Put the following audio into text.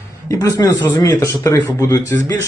І плюс-мінус розумієте, що тарифи будуть збільшуватися.